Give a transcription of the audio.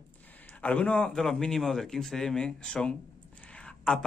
Algunos de los mínimos del 15M son: